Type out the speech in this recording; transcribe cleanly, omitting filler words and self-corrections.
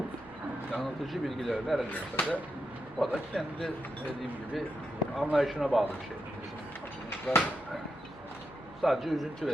Yanıltıcı bilgiler verirlerse de o da kendi dediğim gibi anlayışına bağlı bir şey. Bizim açımızdan sadece üzüntü.